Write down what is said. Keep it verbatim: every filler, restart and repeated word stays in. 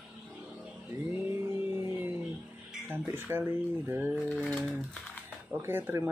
Ih, cantik sekali deh. Oke, terima.